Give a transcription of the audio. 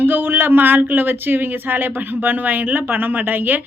அங்கே உள்ள ஆட்களை வச்சு இவங்க சாலையை பண்ணுவாங்கலாம் பண்ண மாட்டாங்க.